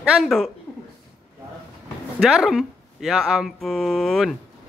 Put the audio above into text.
Ngantuk. Jarem. Ya ampun.